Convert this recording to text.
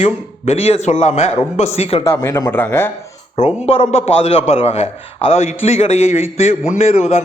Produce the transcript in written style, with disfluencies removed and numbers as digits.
வெளியே சொல்லாமல் ரொம்ப சீக்கிரட்டாக மெயின்டைன் பண்ணுறாங்க. ரொம்ப ரொம்ப பாதுகாப்பாக இருக்காங்க. அதாவது இட்லி கடையை வைத்து முன்னேறுவதுதான்.